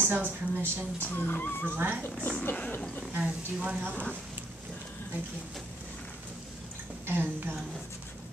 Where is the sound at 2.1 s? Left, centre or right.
Centre.